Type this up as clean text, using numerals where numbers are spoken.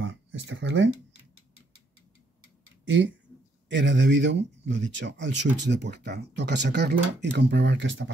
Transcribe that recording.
Este relé y era debido, lo dicho, al switch de puerta. Toca sacarlo y comprobar qué está pasando.